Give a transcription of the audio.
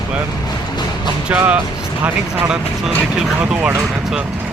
पण आमच्या स्थानिक झाडांचं देखील महत्त्व वाढवण्याचं.